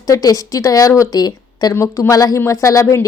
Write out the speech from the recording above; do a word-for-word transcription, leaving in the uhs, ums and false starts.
तर टेस्टी तयार होते. तर मग तुम्हाला ही मसाला भेंडी.